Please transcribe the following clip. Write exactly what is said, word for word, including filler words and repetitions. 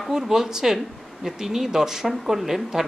ঠাকুর বলছেন যে তিনি দর্শন করলেন তার।